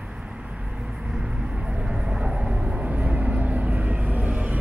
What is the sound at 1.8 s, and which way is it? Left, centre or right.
Vehicle, centre.